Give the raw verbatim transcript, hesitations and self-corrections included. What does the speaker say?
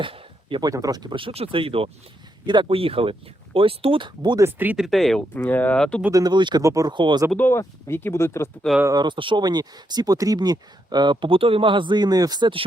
Я потім трошки пришвидшу це відео. І так, поїхали. Ось тут буде street retail. Тут буде невеличка двоповерхова забудова, в якій будуть роз- е, розташовані всі потрібні е, побутові магазини, все те, що.